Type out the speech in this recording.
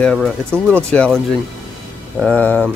Camera. It's a little challenging.